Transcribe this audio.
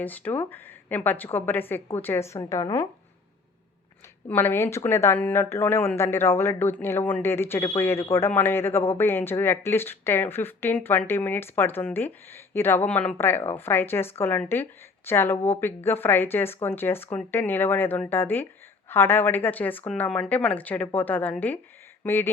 Taste. నేను పచ్చి కొబ్బరి వేసి ఎక్కువ చేస్తుంటాను. మనం వేయించుకునే దాంట్లోనే ఉందండి రవ్వ లడ్డు నిలవ ఉండేది, చెడిపోయేది కూడా. మనం ఏదో గబగబా వేయించుకుని at least 10, 15, 20 minutes పడుతుంది ఈ రవ్వ మనం ఫ్రై చేసుకోవాలంటే. చాలా ఓపికగా ఫ్రై చేసుకుంటే నిలవ అనేది ఉంటుంది. హడావడిగా చేసుకున్నామంటే మనకు చెడిపోతుందండి. మీడియం.